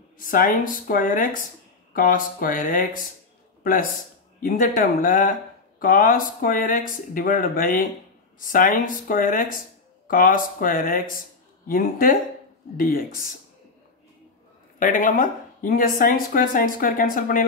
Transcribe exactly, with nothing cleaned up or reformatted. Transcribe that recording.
Sine square x cos square x plus இந்த டேர்மில் cos square x divided by sine square x cos square x into dx. ரைட்டுங்களாம்மா? இங்கே sine square sine square cancel பண்ணிடலாம்.